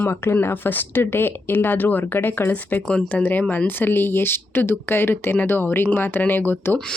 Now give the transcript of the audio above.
ಮಕ್ಕಳನ್ನ first day ಎಲ್ಲಾದರೂ ಹೊರ್ಗಡೆ ಕಳಿಸ್ಬೇಕು ಅಂತಂದರೆ ಮನಸ್ಸಲ್ಲಿ ಎಷ್ಟು ದುಃಖ ಇರುತ್ತೆ ಅನ್ನೋದು ಅವ್ರಿಗೆ ಮಾತ್ರನೇ ಗೊತ್ತು.